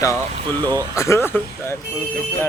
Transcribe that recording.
Full.